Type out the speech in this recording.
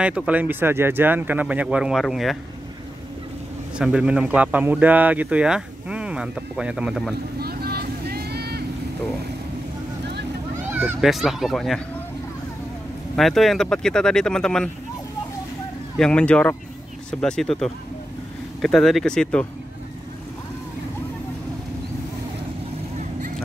Itu kalian bisa jajan karena banyak warung-warung ya. Sambil minum kelapa muda gitu ya. Mantap pokoknya teman-teman. Tuh. The best lah pokoknya. Nah, itu yang tempat kita tadi teman-teman. Yang menjorok sebelah situ tuh. Kita tadi ke situ.